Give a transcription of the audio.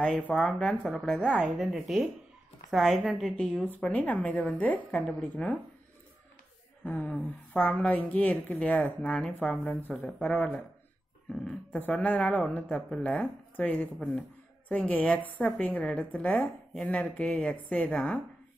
ஃபார்முலான்னு சொல்லக்கூடாது, identity. So identity use பண்ணி நம்ம இதை வந்து கண்டுபிடிக்கணும். ஃபார்முலா இங்கேயே இருக்கு இல்லையா, நானே ஃபார்முலான்னு சொல்கிறேன், பரவாயில்ல. இப்போ சொன்னதுனால ஒன்றும் தப்பு இல்லை. ஸோ இதுக்கு பண்ணு. ஸோ இங்கே எக்ஸ் அப்படிங்கிற இடத்துல என்ன இருக்குது? எக்ஸே தான்.